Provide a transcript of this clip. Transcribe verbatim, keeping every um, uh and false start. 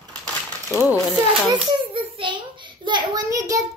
So Oh, and it comes. This is the thing that when you get